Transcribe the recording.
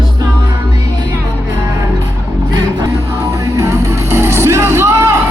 Всі разом!